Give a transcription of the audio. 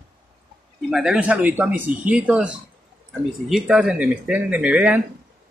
Y mandarle un saludito a mis hijitos, a mis hijitas, donde me estén, donde me vean.